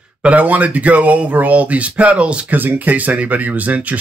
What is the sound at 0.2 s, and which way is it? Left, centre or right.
Speech, right.